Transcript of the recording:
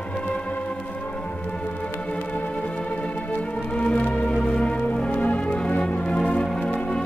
(no speech)